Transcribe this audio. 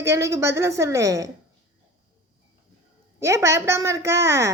கேள்விக்கு பதிலை சொல்லு. ஏன் பயப்படாமல் இருக்க?